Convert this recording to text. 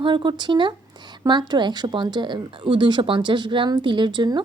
করছি না, মাত্র 250 গ্রাম তিলের জন্য।